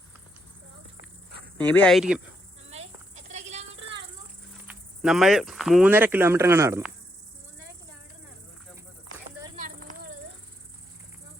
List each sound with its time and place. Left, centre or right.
1.6 s speech: centre
2.6 s insect: right
4.7 s speech: centre
9.6 s a sound: right